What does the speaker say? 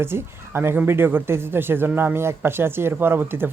আমি এখন ভিডিও করতেছি, তো সেজন্য আমি এক পাশে আছি। এর পরবর্তীতে।